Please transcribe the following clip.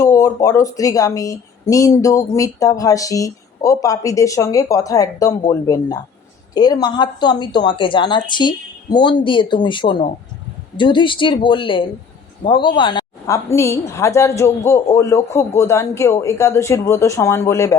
চোর, পরস্ত্রীগামী, নিন্দুক, মিথ্যাভাষী ও পাপীদের সঙ্গে কথা একদম বলবেন না। এর মাহাত্ম্য আমি তোমাকে জানাচ্ছি, মন দিয়ে তুমি শোনো। যুধিষ্ঠির বললেন, ভগবান, আপনি হাজার যজ্ঞ ও লক্ষ গোদানকেও একাদশীর ব্রত সমান বলে।